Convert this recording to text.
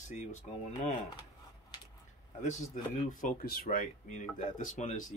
See what's going on. Now this is the new Focusrite, meaning that this one is